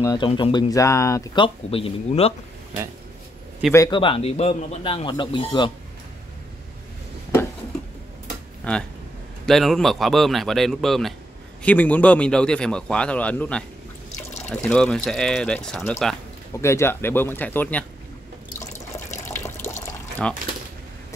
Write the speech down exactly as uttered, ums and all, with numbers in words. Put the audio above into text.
Trong trong bình ra cái cốc của mình để mình uống nước. Đấy. Thì về cơ bản thì bơm nó vẫn đang hoạt động bình thường. Này. Đây là nút mở khóa bơm này và đây là nút bơm này. Khi mình muốn bơm mình đầu tiên phải mở khóa, sau đó ấn nút này. Đấy, thì nó bơm mình sẽ đấy, xả nước ra. Ok chưa? Để bơm vẫn chạy tốt nhá. Đó.